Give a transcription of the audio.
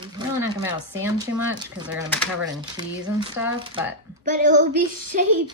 You're really not going to be able to see them too much because they're going to be covered in cheese and stuff, but... But it will be shaped.